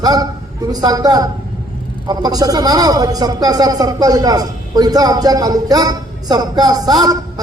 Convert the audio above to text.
साथ तुम्ही सांगतात, पक्षाचा नारा होता की सबका साथ सबका विकास, पण इथं आमच्या तालुक्यात सबका साथ.